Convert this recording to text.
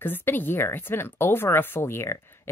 Because it's been a year. It's been over a full year.